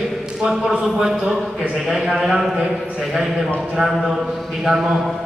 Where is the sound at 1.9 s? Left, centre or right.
Centre.